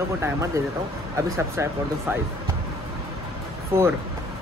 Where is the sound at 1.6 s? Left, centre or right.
Centre.